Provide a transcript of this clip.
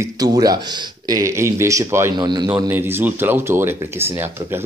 Addirittura, e invece poi non ne risulta l'autore perché se ne è appropriato.